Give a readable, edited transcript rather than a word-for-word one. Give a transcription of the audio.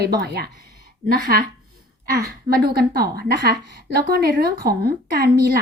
บ่อยๆอะนะคะ อ่ะมาดูกันต่อนะคะ แล้วก็ในเรื่องของการมี